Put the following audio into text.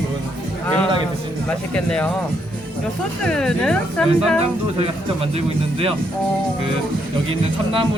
개운하게 드시는 맛있겠네요. 이 소스는 쌈장. 쌈장도 저희가 직접 만들고 있는데요. 그 여기 있는 참나물.